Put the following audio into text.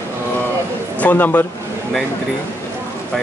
Phone number? 93.